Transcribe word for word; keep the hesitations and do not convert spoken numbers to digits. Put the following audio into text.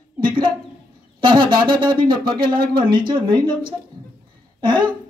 દીકરા, તારા દાદા દાદીને પગે લાગવા નીચે નહીં નમશે? હે?